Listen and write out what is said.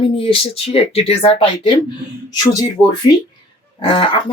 আমি নিয়ে এসেছি একটি ডেজার্ট আইটেম, সুজির বরফি। আপনারা।